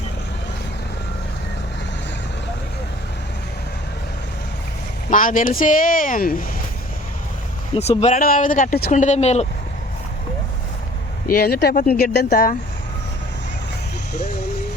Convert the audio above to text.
నాకు తెలిసి నువ్వు సుబ్బరాడు బాబు కట్టించుకుంటేదే మేలు. ఏంది అయిపోతుంది గిడ్డంత.